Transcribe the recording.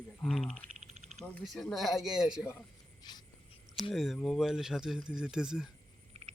হুম। বিশ্বাস নয়, আগে এসো। এই যে মোবাইলের সাথে সাথে যেতেছে।